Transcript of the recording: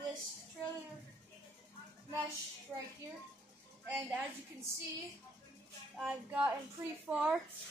This trailer mesh right here, and as you can see, I've gotten pretty far.